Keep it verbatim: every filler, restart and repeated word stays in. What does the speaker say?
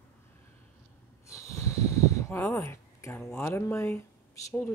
Well, I got a lot on my shoulders.